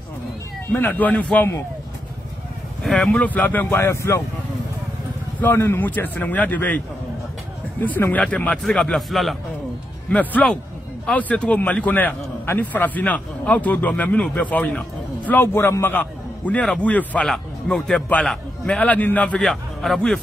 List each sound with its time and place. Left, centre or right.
0.7 s a man's voice: left
3.0 s a man's voice: centre
3.7 s a man's voice: left
5.4 s a man's voice: left
5.9 s a man's voice: left
7.8 s a man's voice: left; by 9.4 s centre
10.0 s a man's voice: left
15.3 s a man's voice: left
15.9 s a sound: left
16.8 s a man's voice: centre
17.3 s a man's voice: centre
18.8 s a man's voice: left
19.4 s a man's voice: centre